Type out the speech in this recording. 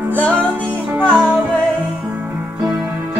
Lonely highway.